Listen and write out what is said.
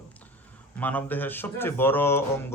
মানবদেহের সবচেয়ে বড় অঙ্গ।